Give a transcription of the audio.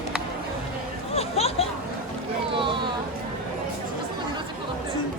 진짜 소원 이루어질 것 같아.